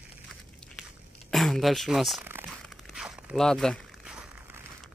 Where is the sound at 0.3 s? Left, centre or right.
Centre.